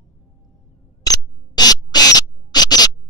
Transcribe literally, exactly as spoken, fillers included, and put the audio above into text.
(no speech)